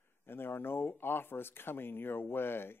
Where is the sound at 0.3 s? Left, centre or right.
Left.